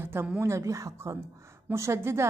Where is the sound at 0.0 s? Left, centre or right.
Right.